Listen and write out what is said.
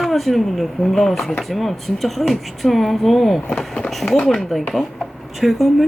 하시는 분들 공감하시겠지만 진짜 하기 귀찮아서 죽어버린다니까? 제가.